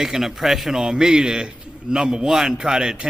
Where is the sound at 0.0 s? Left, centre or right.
Centre.